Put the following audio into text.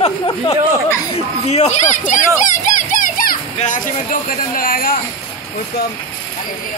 जियो जियो जियो। कराची में दो कदम लगाएगा उसको हम।